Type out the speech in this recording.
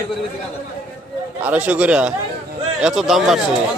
250 করে। এত দাম বাড়ছে।